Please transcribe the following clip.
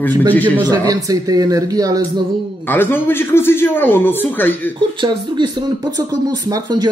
Będzie może lat. Więcej tej energii, ale znowu... Ale znowu będzie krócej działało, no słuchaj. Kurczę, a z drugiej strony po co komu smartfon?